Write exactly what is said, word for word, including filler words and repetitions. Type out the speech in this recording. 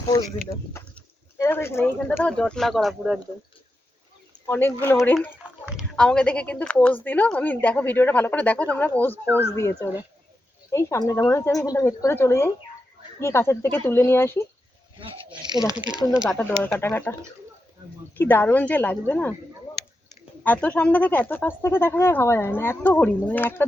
Pose দিল। এরকম এখানে এইখানটা তো জটলা করা পুরো একদম, অনেকগুলো হরিণ আমাকে দেখে কিন্তু পোজ দিল। আমি দেখো ভিডিওটা ভালো করে দেখো তোমরা, পোজ পোজ দিয়েছে ওরা। এই সামনেটা মনে হচ্ছে আমি এখানটা ভেদ করে চলে যাই, গিয়ে কাছের থেকে তুলে নিয়ে আসি। এই দেখো কি সুন্দর কাটা দেওয়ার কাটা কাটা, কি দারুণ যে লাগবে না। এত সামনে থেকে এত কাছ থেকে দেখা যায় ভাবা যায় না, এত হরিণ, মানে একটা।